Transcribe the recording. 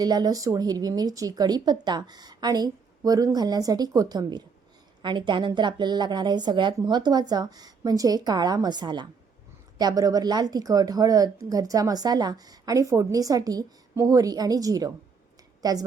लसूण, हिरवी मिरची, कढीपत्ता आणि वरून घालण्यासाठी कोथिंबीर. आणि त्यानंतर आपल्याला लागणार आहे सगळ्यात महत्त्वाचा म्हणजे काळा मसाला. त्याबरोबर लाल तिखट, हळद, घरचा मसाला आणि फोडणीसाठी मोहरी आणि जिरं. त्याचबरोबर.